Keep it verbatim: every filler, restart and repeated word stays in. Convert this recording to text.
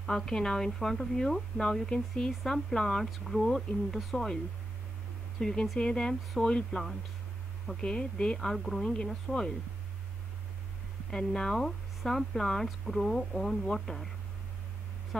Okay, now in front of you, now you can see some plants grow in the soil. So you can say them soil plants. Okay, they are growing in a soil. And now some plants grow on water.